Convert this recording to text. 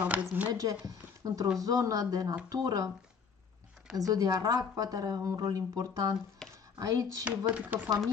Veți merge într-o zonă de natură. Zodia Rac poate are un rol important. Aici văd că familia.